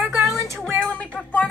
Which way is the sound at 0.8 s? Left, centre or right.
Centre.